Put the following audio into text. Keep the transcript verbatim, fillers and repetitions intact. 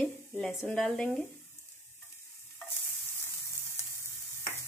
लहसुन डाल देंगे।